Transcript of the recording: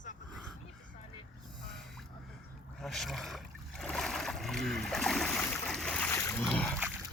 Хорошо.